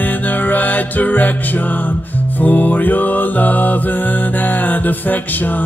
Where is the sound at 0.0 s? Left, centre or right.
Left.